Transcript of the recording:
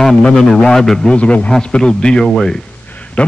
John Lennon arrived at Roosevelt Hospital, DOA.